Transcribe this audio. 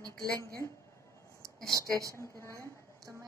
निकलेंगे स्टेशन के लिए। तो मैं।